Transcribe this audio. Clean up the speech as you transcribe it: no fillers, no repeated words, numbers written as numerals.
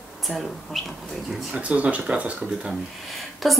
celu, można powiedzieć. A co to znaczy praca z kobietami? To